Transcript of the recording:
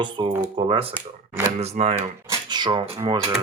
Колесика. Я не знаю, що може.